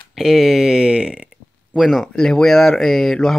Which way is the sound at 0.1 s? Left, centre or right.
Centre.